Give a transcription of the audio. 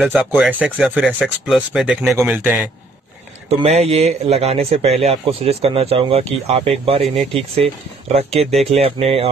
आपको SX या फिर SX plus में देखने को मिलते हैं। तो मैं ये लगाने से पहले आपको सजेस्ट करना चाहूँगा कि आप एक बार इन्हें ठीक से रख के देख लें अपने।